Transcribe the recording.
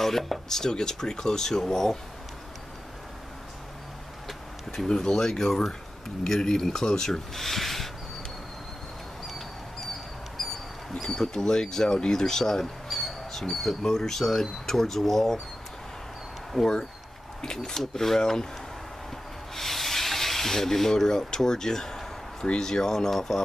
It still gets pretty close to a wall. If you move the leg over, you can get it even closer. You can put the legs out either side. So you can put motor side towards the wall, or you can flip it around and have your motor out towards you for easier on-off.